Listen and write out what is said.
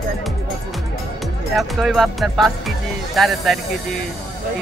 একটা হইব আপনার 5 KG, 4.5 KG.